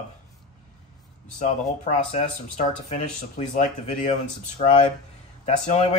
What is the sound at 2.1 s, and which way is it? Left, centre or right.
Speech, left.